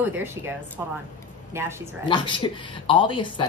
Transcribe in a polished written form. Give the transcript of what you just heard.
Oh, there she goes. Hold on. Now she's red. Now she, all the aesthetics.